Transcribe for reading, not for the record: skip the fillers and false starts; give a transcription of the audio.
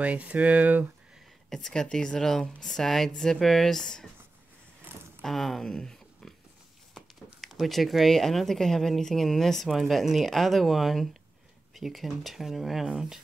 Way through. It's got these little side zippers, which are great. I don't think I have anything in this one, but in the other one, if you can turn around.